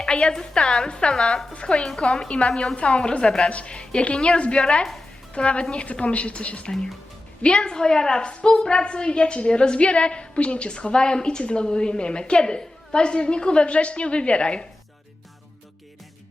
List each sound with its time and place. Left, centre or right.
0.0 s a woman's voice: left
1.1 s a woman's voice: centre; by 6.7 s left
7.4 s a woman's voice: left